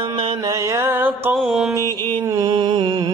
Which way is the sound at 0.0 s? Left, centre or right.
Right.